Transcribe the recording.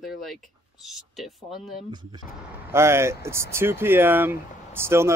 They're like stiff on them. All right, it's 2 p.m. Still no.